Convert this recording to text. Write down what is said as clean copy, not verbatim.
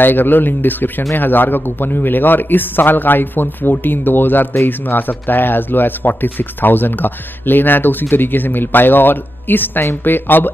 कर लो, link description में, 1000 का कूपन भी मिलेगा। और इस साल का आईफोन 14 2023 में आ सकता है as low as 46,000 का। लेना है तो उसी तरीके से मिल पाएगा। और इस टाइम पे अब।